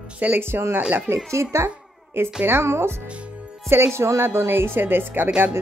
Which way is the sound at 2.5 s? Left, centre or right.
Right.